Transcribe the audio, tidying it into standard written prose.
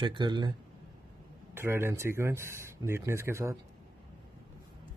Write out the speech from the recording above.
Check कर लें, thread and sequence neatness के साथ।